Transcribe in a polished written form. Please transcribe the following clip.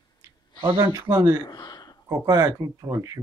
Къазанчыкъланы Кокай айтылып тургъан киши.